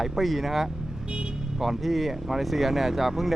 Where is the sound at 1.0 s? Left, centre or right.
Right.